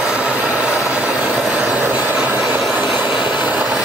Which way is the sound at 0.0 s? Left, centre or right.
Centre.